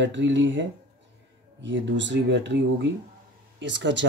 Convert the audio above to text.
Battery ली है, ये दूसरी बैटरी होगी। इसका।